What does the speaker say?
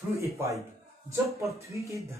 Through a pipe. जब पृथ्वी के